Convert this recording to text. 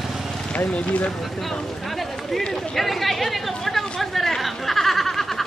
भाई मैं भी इधर पहुँचने वाला हूँ।